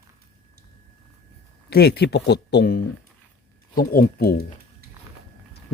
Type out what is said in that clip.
เลขที่ปรากฏตรงองค์ปู่